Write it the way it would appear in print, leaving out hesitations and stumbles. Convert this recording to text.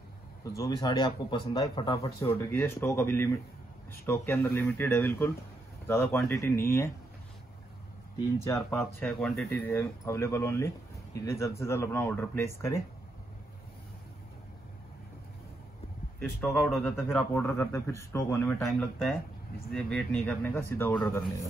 तो जो भी साड़ी आपको पसंद आए फटाफट से ऑर्डर कीजिए। स्टॉक अभी लिमिट, स्टॉक के अंदर लिमिटेड है, बिल्कुल ज़्यादा क्वांटिटी नहीं है। 3 4 5 6 quantity available only, इसलिए जल्द से जल्द अपना ऑर्डर प्लेस करें। फिर स्टॉक आउट हो जाता है, फिर आप ऑर्डर करते हैं, फिर स्टॉक होने में टाइम लगता है, इसलिए वेट नहीं करने का, सीधा ऑर्डर करने का।